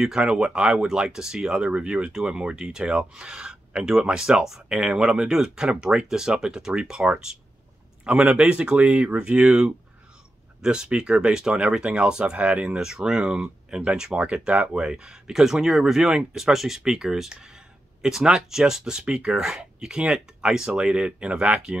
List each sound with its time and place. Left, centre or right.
0.2 s speech: centre
8.0 s a man's voice: right
12.7 s speech: centre